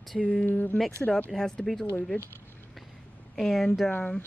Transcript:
To mix it up, it has to be diluted. And